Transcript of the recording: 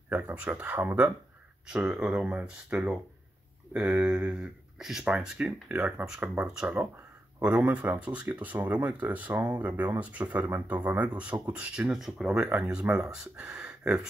Jak na przykład Hamden, czy rumy w stylu hiszpańskim, jak na przykład Barcelo. Rumy francuskie to są rumy, które są robione z przefermentowanego soku trzciny cukrowej, a nie z melasy. W